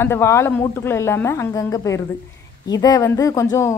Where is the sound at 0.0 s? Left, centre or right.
Centre.